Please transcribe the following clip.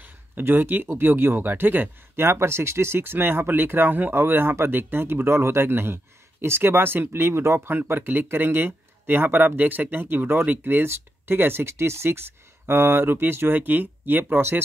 जो है कि उपयोगी होगा, ठीक है। तो यहाँ पर 66 मैं यहाँ पर लिख रहा हूँ और यहाँ पर देखते हैं कि विड्रॉल होता है कि नहीं। इसके बाद simply withdraw fund पर क्लिक करेंगे तो यहाँ पर आप देख सकते हैं कि विड्रॉ रिक्वेस्ट, ठीक है, 66 रुपीज़ जो है कि ये प्रोसेस।